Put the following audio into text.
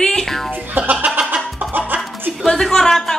Maksudnya kok rata.